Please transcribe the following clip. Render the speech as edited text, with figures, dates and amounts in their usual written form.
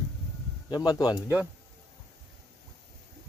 Jangan bantuan tuh, John.